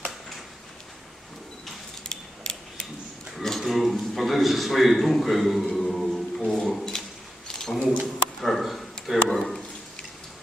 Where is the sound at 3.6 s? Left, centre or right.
Centre.